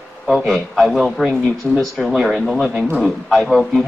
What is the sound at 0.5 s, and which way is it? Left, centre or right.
A man's voice, centre.